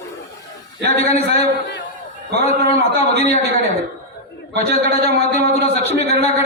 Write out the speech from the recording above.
या ठिकाणी साहेब, बरोबर प्रमाण माता भगिनी या ठिकाणी आहेत. बचत गटाच्या माध्यमातून सक्षमीकरणाकडे.